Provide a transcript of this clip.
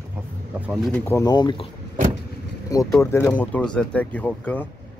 Da família econômico. O motor dele é o motor Zetec Rocam.